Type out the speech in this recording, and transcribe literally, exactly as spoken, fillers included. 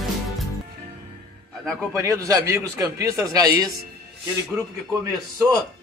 Na companhia dos amigos Campistas Raiz, aquele grupo que começou.